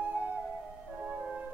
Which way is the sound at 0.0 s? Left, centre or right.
Centre.